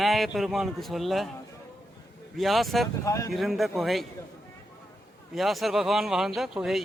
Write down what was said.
விநாயகர் பெருமானுக்கு சொல்ல வியாசர் இருந்த குகை, வியாசர் பகவான் வாழ்ந்த குகை.